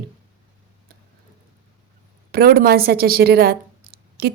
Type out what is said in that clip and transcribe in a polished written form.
प्रौढ माणसाच्या शरीरात.